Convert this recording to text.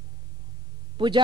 Puja.